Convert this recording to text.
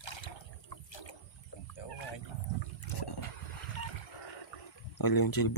Wala yung.